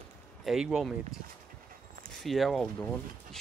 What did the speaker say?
É igualmente fiel ao dono.